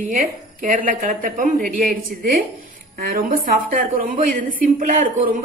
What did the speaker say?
Kerala கலத்தப்பம் ready ஆயிடுச்சு. ரொம்ப சாஃப்டா இருக்கும். ரொம்ப இது வந்து சிம்பிளா இருக்கும். ரொம்ப